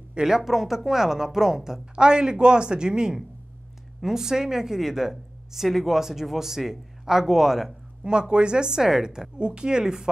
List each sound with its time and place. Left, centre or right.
0.1 s a woman's voice: centre
8.1 s a woman's voice: centre